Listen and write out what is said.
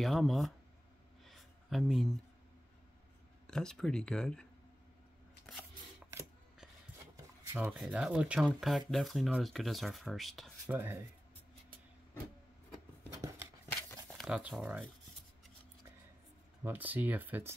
Yama. I mean, that's pretty good. Okay, that Lechonk pack definitely not as good as our first, but hey, that's alright. Let's see if it's